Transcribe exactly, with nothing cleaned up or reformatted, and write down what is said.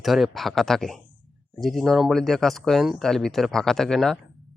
ভিতরে ফাঁকা থাকে। যদি নরম বালি দিয়ে কাজ করেন তাহলে ভিতরে ফাঁকা থাকে না।